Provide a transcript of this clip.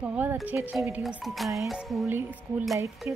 बहुत अच्छे अच्छे वीडियोस दिखाए हैं स्कूल लाइफ के।